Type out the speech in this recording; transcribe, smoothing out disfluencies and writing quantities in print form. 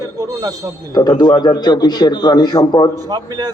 তথা 2024-এর প্রাণী সম্পদ।